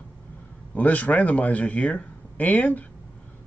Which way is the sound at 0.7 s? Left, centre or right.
Left.